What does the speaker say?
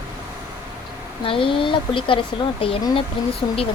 நல்லா புளிக்கரைசலும் அந்த எண்ணெய் பிரிஞ்சு சுண்டி.